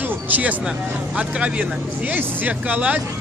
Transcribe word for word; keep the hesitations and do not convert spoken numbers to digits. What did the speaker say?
Честно, откровенно, здесь зеркала.